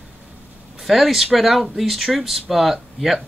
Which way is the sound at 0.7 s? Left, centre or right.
Centre.